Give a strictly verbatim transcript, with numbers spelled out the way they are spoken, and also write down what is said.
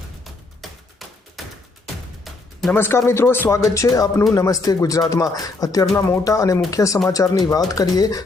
નમસ્કાર મિત્રો, સ્વાગત છે આપનું નમસ્તે ગુજરાતમાં. અત્યારના મોટા અને મુખ્ય સમાચારની વાત કરીએ.